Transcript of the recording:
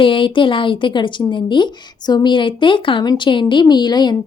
అయితే ఇలా అయితే గడిచిందండి. సో మీరైతే కామెంట్ చేయండి మీలో ఎంత.